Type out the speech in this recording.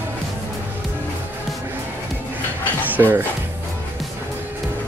Sir.